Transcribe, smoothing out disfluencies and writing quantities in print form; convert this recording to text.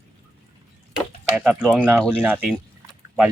Kaya tatlo ang nahuli natin.